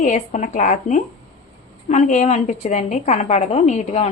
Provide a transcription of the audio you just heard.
వేసుకున్న క్లాత్ని మనకి ఏమనిపించదండి, కనపడదు, నీట్గా.